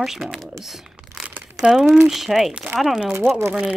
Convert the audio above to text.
Marshmallows. Foam shape. I don't know what we're going to